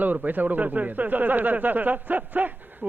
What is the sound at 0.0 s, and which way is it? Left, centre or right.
Speech, right.